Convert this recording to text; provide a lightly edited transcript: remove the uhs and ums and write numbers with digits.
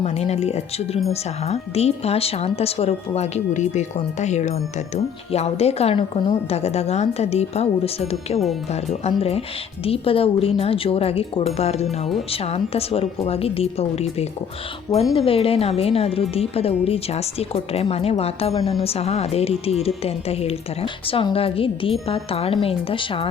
ಮನೆಯಲ್ಲಿ ಹಚ್ಚಿದ್ರೂ ಸಹ ದೀಪ ಶಾಂತ ಸ್ವರೂಪವಾಗಿ ಉರಿಬೇಕು ಅಂತ ಹೇಳುವಂಥದ್ದು. ಯಾವುದೇ ಕಾರಣಕ್ಕೂ ದಗದಗ ಅಂತ ದೀಪ ಉರಿಸೋದಕ್ಕೆ ಹೋಗಬಾರ್ದು. ಅಂದರೆ ದೀಪದ ಉರಿನ ಜೋರಾಗಿ ಕೊಡಬಾರ್ದು, ನಾವು ಶಾಂತ ಸ್ವರೂಪವಾಗಿ ದೀಪ ಉರಿಬೇಕು. ಒಂದು ವೇಳೆ ನಾವೇನಾದರೂ ದೀಪದ ಉರಿ ಜಾಸ್ತಿ ಕೊಟ್ಟರೆ ಮನೆ ವಾತಾವರಣನೂ ಸಹ ಅದೇ ರೀತಿ ಇರುತ್ತೆ ಅಂತ ಹೇಳ್ತಾರೆ. ಸೊ ಹಂಗಾಗಿ ದೀಪ ತಾಳ್ಮೆಯಿಂದ ಶಾಂತ.